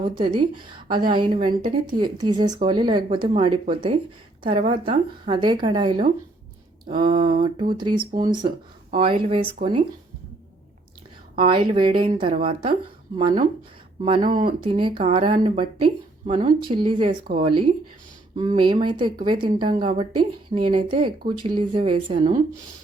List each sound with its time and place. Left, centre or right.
0.0 s speech: right
1.5 s speech: right
2.0 s speech: centre
11.3 s speech: right
14.4 s speech: right
16.7 s speech: right